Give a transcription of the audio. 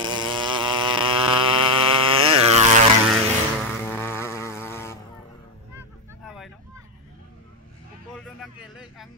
Away, no? Pupol doon ang kili, ang.